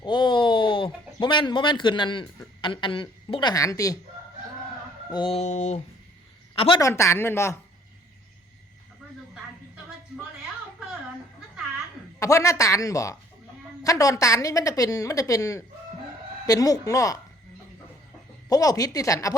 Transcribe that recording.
โอ้ บ่แม่นขึ้นอันมุกดาหารติ โอ้ อำเภอดอนตาลแม่นบ่ อำเภอดอนตาล แต่ว่าบ่แล้ว อำเภอนาตาล อำเภอนาตาลบ่ แม่น คันดอนตาลนี่มันจะเป็นมุกเนาะ ผมเว้าผิดติซั่น อำเภ